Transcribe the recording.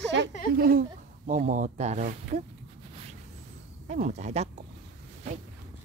しゃい。もも太郎くん。はい、ももちゃん、はい、抱っこ。はい。